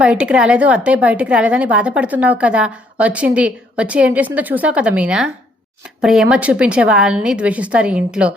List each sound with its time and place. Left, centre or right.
0.0 s a woman's voice: centre